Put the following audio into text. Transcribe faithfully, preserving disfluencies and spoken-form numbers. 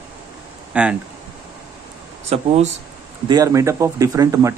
And suppose they are made up of different materials.